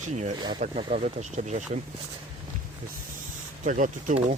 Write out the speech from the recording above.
A tak naprawdę też Szczebrzeszyn z tego tytułu.